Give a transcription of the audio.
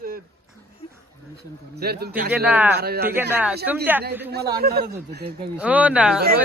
ठीक आहे ना, ठीक आहे ना, तुमच्या तुम्हाला आणणारच होतो ते काही विषय. हो ना.